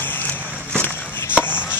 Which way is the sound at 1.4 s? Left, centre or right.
Left.